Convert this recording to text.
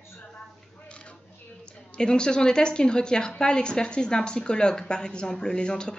Et donc ce sont des tests qui ne requièrent pas l'expertise d'un psychologue, par exemple. Les entreprises.